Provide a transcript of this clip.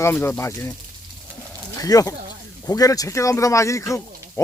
가면서 마시네. 그게 고개를 제껴가면서 마시니 그.